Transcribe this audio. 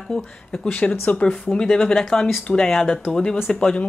Com o cheiro do seu perfume e daí vai virar aquela misturaiada toda e você pode não